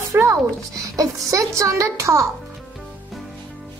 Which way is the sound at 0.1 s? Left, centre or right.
Right.